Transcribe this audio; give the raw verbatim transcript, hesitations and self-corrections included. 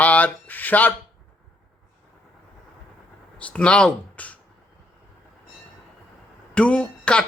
Her sharp snout to cut.